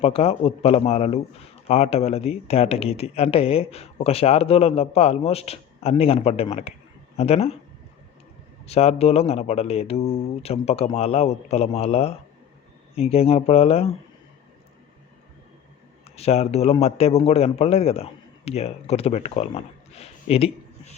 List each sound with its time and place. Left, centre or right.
0.0 s speech: left
8.6 s speech: left
16.1 s a man's voice: left